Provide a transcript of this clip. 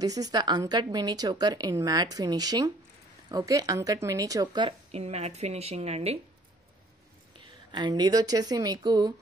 This is the uncut mini choker in matte finishing. Okay, uncut mini choker in matte finishing అండి. And ఇది వచ్చేసి మీకు